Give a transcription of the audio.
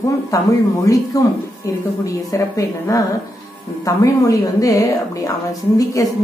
தமிழ் மொழிக்கும் இருக்கக்கூடிய சிறப்பு என்னன்னா, தமிழ் மொழி வந்து அப்படி அவன் சிந்திக்க.